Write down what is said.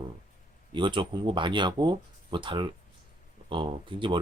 이것저것 공부 많이 하고 뭐 다른 굉장히 머리.